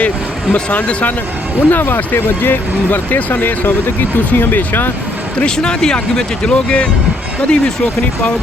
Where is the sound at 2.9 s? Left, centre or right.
Left.